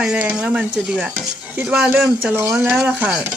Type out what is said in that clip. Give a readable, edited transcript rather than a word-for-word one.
แรงแล้วมันจะเดือด คิดว่าเริ่มจะร้อนแล้วล่ะค่ะ